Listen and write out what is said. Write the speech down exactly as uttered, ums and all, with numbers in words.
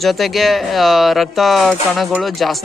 ಜೊತೆಗೆ ರಕ್ತ ಕಣಗಳು ಜಾಸ್ತಿ.